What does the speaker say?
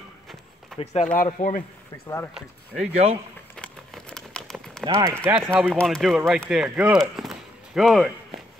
Fix that ladder for me. Fix the ladder. There you go. Nice. That's how we want to do it right there. Good. Good.